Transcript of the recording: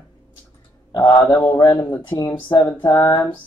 Then we'll random the team 7 times.